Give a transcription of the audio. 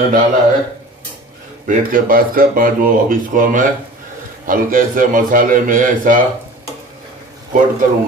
डाला है पेट के पास का पांच वो, अब इसको मैं हल्के से मसाले में ऐसा कोट करूंगा।